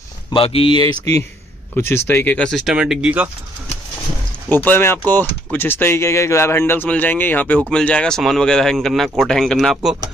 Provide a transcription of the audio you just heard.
बाकी ये इसकी कुछ इस तरीके का सिस्टम है डिग्गी का। ऊपर में आपको कुछ इस तरीके के ग्रैब हैंडल्स मिल जाएंगे, यहाँ पे हुक मिल जाएगा, सामान वगैरह हैंग करना, कोट हैंग करना आपको।